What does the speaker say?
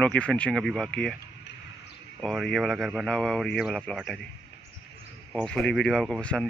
की फिनिशिंग अभी बाकी है और ये वाला घर बना हुआ है और ये वाला प्लाट है जी। होपफुली वीडियो आपको पसंद।